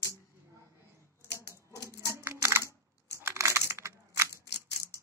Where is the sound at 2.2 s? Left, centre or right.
Right.